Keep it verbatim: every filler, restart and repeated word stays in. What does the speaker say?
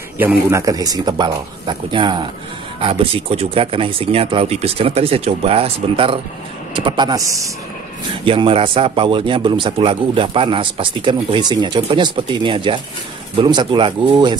Yang menggunakan heatsink tebal. Takutnya uh, berisiko juga karena heatsinknya terlalu tipis. Karena tadi saya coba sebentar cepat panas. Yang merasa powernya belum satu lagu udah panas, pastikan untuk heatsinknya. Contohnya seperti ini aja. Belum satu lagu.